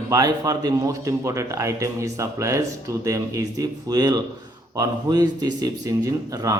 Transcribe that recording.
By far the most important item he supplies to them is the fuel on which the ship's engine run.